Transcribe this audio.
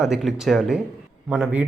అది క్లిక్ చేయాలి. మన వీడియో.